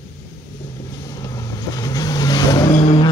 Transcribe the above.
(no speech)